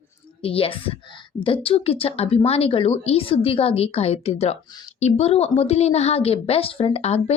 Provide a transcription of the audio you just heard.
S, Dachu Kichcha ಅಭಿಮಾನಿಗಳು ಈ ಸುದ್ದಿಗಾಗಿ ಕಾಯುತ್ತಿದ್ರು. ಇಬ್ಬರು ಮೊದಲಿನ ಹಾಗೆ ಬೆಸ್ಟ್ ಫ್ರೆಂಡ್ ಆಗಬೇಕು.